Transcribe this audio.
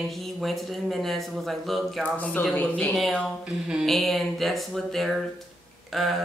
And he went to the Jimenez and was like, look, y'all gonna be dealing with me now. Mm-hmm. And that's what their